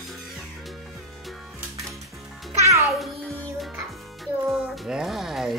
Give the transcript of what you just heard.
Caiu, caiu. Ai.